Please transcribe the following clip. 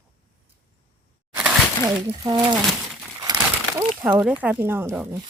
ใช่ค่ะ โอ้เถาด้วยค่ะพี่น้องดอกนี้